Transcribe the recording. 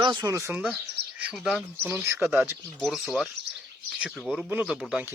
Daha sonrasında şuradan bunun şu kadarcık bir borusu var. Küçük bir boru. Bunu da buradan